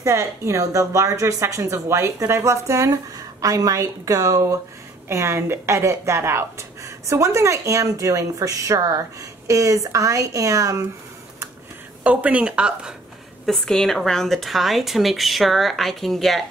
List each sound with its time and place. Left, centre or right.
0.0 s speech: right
12.0 s speech: centre
13.5 s speech: centre